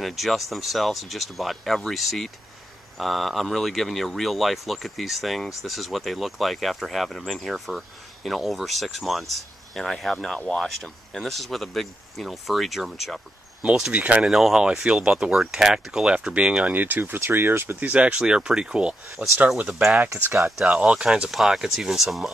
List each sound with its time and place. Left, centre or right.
0.0 s speech: centre
13.9 s speech: right
14.2 s speech: centre
16.6 s speech: right
17.7 s speech: right
19.2 s speech: right
19.7 s speech: centre
21.3 s speech: centre